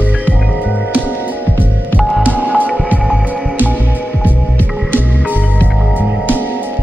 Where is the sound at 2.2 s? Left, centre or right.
Right.